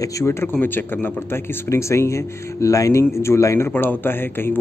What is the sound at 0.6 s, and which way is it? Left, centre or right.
Speech, left.